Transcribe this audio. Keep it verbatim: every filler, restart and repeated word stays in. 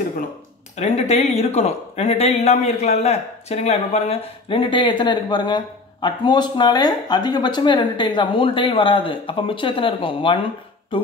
இருக்கணும், ரெண்டு டெய்ல் இருக்கணும். ரெண்டு டெய்ல் இல்லாமல் இருக்கலாம்ல, சரிங்களா? இப்போ பாருங்கள், ரெண்டு டெய்ல் எத்தனை இருக்குது பாருங்கள். அட்மோஸ்ட்னாலே அதிகபட்சமே ரெண்டு டெய்ல் தான், மூணு டெய்ல் வராது. அப்போ மிச்சம் எத்தனை இருக்கும்? ஒன்.